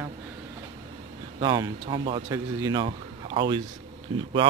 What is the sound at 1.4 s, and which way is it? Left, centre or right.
Speech, centre.